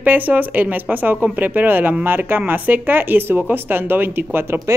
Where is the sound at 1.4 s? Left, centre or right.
Right.